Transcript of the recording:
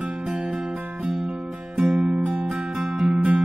(no speech)